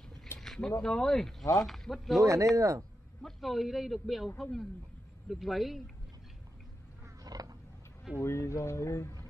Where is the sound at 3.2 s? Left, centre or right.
Centre.